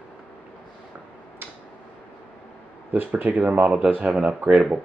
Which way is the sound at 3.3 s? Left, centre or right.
Right.